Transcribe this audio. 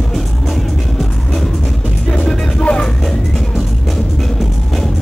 Get to this one.